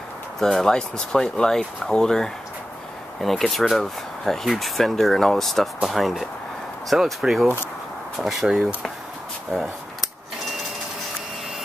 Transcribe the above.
The license plate light holder, and it gets rid of that huge fender and all the stuff behind it. So that looks pretty cool. I'll show you.